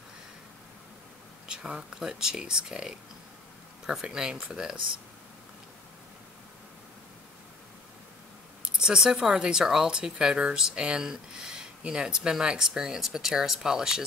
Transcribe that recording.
Chocolate cheesecake. Perfect name for this. So far these are all two coaters, and you know, it's been my experience with Tarriss polishes.